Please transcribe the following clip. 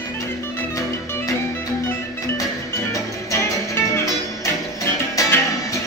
(no speech)